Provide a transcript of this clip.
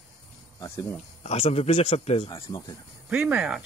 Ah, c'est bon. Ah, ça me fait plaisir que ça te plaise. Ah, c'est mortel. Prima.